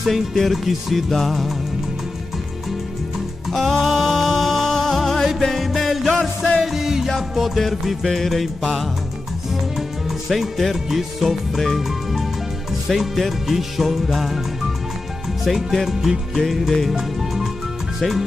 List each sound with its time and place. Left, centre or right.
0.1 s music: centre
3.4 s music: centre
6.1 s music: left
6.6 s music: centre
15.4 s music: centre